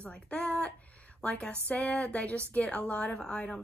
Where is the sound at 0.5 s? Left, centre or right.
Left.